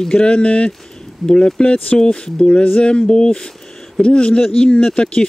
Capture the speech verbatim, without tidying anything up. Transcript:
Migreny, bóle pleców, bóle zębów, różne inne takie.